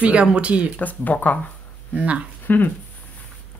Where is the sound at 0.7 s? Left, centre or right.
Left.